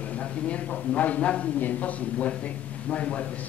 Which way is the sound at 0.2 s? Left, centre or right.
Left.